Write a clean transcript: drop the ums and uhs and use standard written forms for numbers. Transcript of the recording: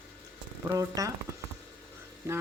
Parotta.